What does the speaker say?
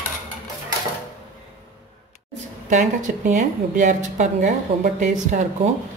தேங்காய் சட்னியை இப்படி அரைச்சி பாருங்கள், ரொம்ப டேஸ்ட்டாக இருக்கும்.